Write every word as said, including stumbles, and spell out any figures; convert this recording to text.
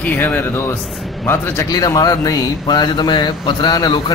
હે મેરે દોસ્ત, માત્ર ચકલીના માળા જ નહીં, પણ આજે તમે પથરા અને લોખંડ.